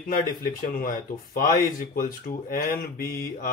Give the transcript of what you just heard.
कितना डिफ्लेक्शन हुआ है, तो phi is equals to NBI।